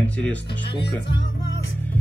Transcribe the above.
Интересная штука.